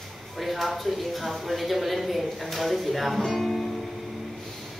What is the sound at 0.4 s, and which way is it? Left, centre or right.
Speech, centre.